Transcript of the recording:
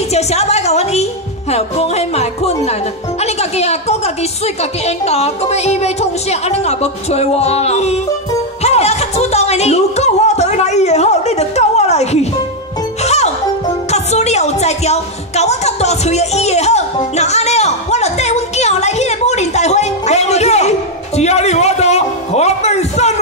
就是爱共阮医。还有讲彼嘛会困难啊！啊，你家己啊，讲家己媠，家己缘投啊，阁欲医欲创啥？啊，你也无揣我啦。嗯，彼个较主动的呢。如果我著伊来医会好，你就佮我来去。好，假使你有才调，共我较大喙的医会好，若按呢哦，我就缀阮囝来彼个武林大会。哎，你只要你有法度，予我变善。